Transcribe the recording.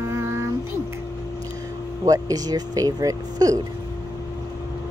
Pink. What is your favorite food?